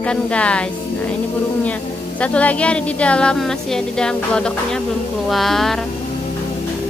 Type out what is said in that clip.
Kan guys. Nah, ini burungnya. Satu lagi ada di dalam, masih ada di dalam glodoknya, belum keluar.